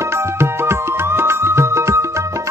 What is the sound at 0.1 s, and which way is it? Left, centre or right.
Music, right.